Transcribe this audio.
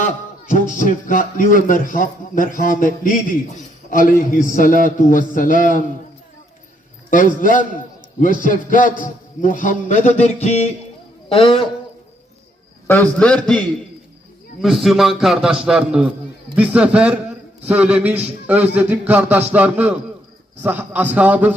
Çok şefkatli ve merhametliydi. Aleyhissalatu vesselam. Özlem ve şefkat Muhammed'edir ki o özlerdi Müslüman kardeşlerini. Bir sefer söylemiş, özledim kardeşlerimi. Ashab-ı.